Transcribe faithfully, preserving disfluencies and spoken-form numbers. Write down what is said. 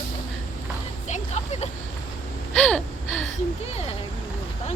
생카페다. 신기해. 그리고 다른.